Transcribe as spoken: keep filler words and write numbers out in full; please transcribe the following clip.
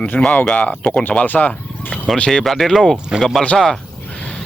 Mao ga tukon sa balsa. Doon si Brother Lo, nagabalsa.